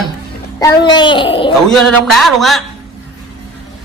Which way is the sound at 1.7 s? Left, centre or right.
Centre.